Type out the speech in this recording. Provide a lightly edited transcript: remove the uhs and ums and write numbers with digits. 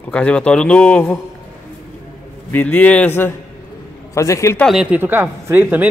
Colocar reservatório novo. Beleza. Fazer aquele talento aí, trocar freio também,